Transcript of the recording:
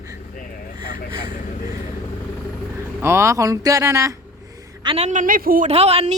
นี่แหละทำไปคันหนึ่งเลย อ๋อ ของลุงเตือนนะ อันนั้นมันไม่ผุเท่าอันนี้